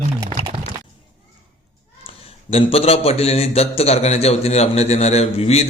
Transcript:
गणपतराव पाटील यांनी दत्त कारखान्याच्या वतीने राबवण्यात येणाऱ्या विविध.